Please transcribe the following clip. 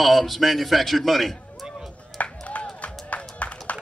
Bob's Manufactured Money.